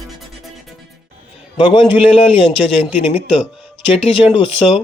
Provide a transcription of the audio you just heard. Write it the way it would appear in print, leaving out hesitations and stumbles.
भगवान झुलेलाल यांच्या जयंतीनिमित्त चेटीचंड उत्सव.